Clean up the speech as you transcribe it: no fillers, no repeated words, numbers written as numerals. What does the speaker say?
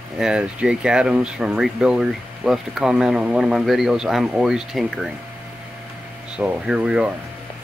As Jake Adams from ReefBuilders left a comment on one of my videos, I'm always tinkering. So here we are.